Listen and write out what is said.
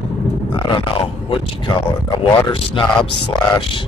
I don't know, what you call it, a water snob slash